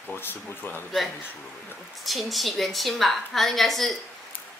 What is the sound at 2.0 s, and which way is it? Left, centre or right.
A woman's voice, centre.